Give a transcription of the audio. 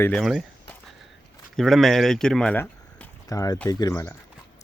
നമ്മൾ ഇവിടെ മേലേക്കൊരു മല, താഴത്തേക്കൊരു മല.